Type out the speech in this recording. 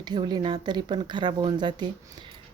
ठेवली ना तरी पण खराब होऊन जाते.